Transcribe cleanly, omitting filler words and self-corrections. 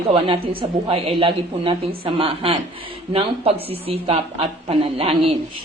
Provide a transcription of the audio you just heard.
Ginagawa natin sa buhay ay lagi po nating samahan ng pagsisikap at panalangin.